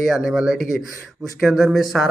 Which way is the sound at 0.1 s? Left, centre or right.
Centre.